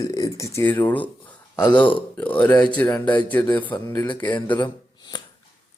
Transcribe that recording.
എത്തിച്ചേരുള്ളൂ, അതോ ഒരാഴ്ച രണ്ടാഴ്ച ഡിഫറൻറ്റിൽ കേന്ദ്രം.